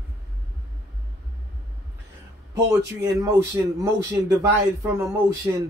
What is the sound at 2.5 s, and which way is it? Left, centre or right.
Speech, centre.